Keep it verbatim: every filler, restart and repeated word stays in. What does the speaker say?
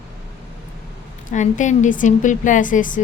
అంతే అండి, simple process.